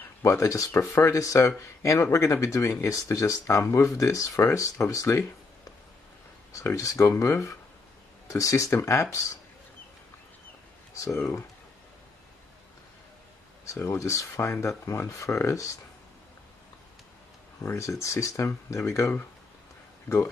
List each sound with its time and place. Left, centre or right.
0.2 s speech: left
6.6 s speech: left
13.7 s speech: left
17.6 s speech: left